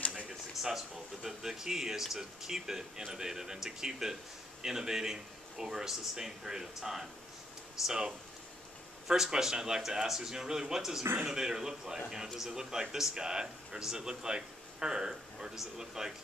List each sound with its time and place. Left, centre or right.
0.6 s speech: centre